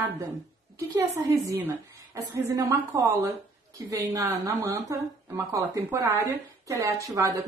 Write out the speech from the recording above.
O que que é essa resina? Essa resina é uma cola que vem na manta, é uma cola temporária, que ela é ativada.